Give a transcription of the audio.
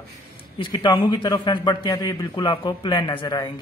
इसकी टांगों की तरफ फ्रेंड्स बढ़ते हैं तो ये बिल्कुल आपको प्लेन नजर आएंगे।